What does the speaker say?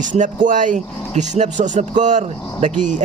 Snep kwai, ki snep soh snep kor, da ki.